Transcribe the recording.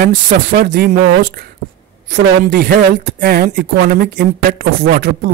And suffer the most from the health and economic impact of water pollution.